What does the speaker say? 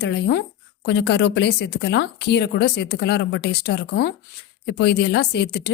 தழையும் கொஞ்சம் கருவேப்பிலையும் சேர்த்துக்கலாம். கீரை கூட சேர்த்துக்கலாம், ரொம்ப டேஸ்ட்டாக இருக்கும். இப்போ இதெல்லாம் சேர்த்துட்டு.